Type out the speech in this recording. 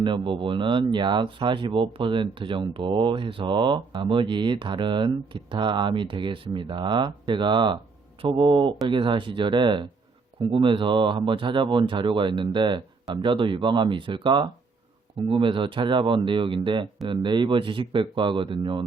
있는 부분은 약 45% 정도 해서 나머지 다른 기타 암이 되겠습니다. 제가 초보 설계사 시절에 궁금해서 한번 찾아본 자료가 있는데 남자도 유방암이 있을까? 궁금해서 찾아본 내용인데 네이버 지식백과거든요.